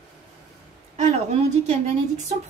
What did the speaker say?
Alors, on nous dit qu'il y a une bénédiction.